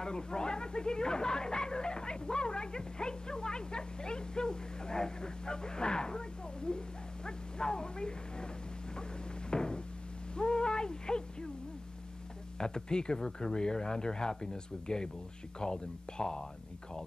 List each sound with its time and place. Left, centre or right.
0.0 s speech: left
9.5 s cupboard open or close: left
10.3 s a sound: left
12.5 s speech: left